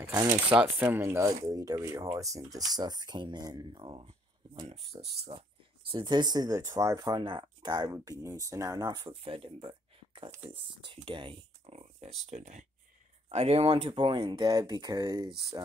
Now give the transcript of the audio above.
I kind of stopped filming the other EW horse and the stuff came in, or one of the stuff. So this is the tripod that guy would be using now, not for Fedden, but got this today or yesterday. I didn't want to put it in there because